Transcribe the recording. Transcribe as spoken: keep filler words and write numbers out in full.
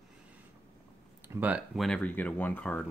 But whenever you get a one card